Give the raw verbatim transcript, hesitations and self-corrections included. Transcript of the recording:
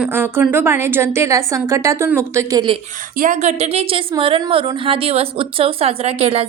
खंडोबाने जनतेला संकटातून मुक्त केले. या घटनेचे स्मरण म्हणून हा दिवस उत्सव साजरा केला.